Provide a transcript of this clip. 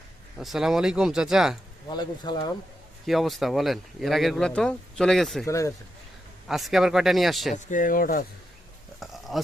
আসসালামু আলাইকুম চাচা। ওয়ালাইকুম সালাম। কি অবস্থা বলেন? এর আগেরগুলো তো চলে গেছে। চলে গেছে। আজকে আবার কয়টা নিয়ে আসছেন? আজকে 11টা আছে।